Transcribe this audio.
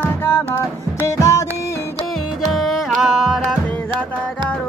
कमल चिता दीजे आरती सतगुरु।